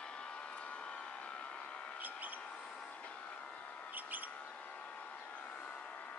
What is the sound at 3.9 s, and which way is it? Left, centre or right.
Bird, right.